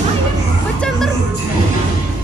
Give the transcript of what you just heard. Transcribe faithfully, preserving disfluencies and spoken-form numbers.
Pecah ntar.